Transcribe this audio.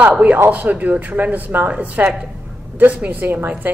But we also do a tremendous amount. In fact, this museum, I think,